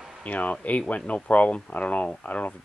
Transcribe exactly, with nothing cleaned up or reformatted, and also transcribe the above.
You know, eight went no problem. I don't know. I don't know if